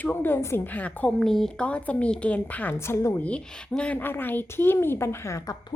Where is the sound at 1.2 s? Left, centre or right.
Centre.